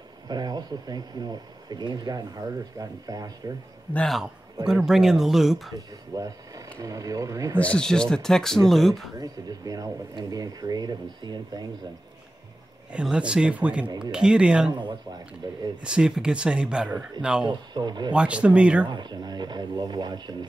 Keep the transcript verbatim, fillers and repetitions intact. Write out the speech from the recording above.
But I also think, you know, the game's gotten harder, it's gotten faster. Now, I'm going to bring in the loop. It's just less, you know, the old rink This is just a Texan loop. Experience of just being out and being creative and seeing things. And, and let's see if we can key it in I don't know what's lacking, but it, and see if it gets any better. Now, so good. So watch the meter. Watch, and I, I love watching.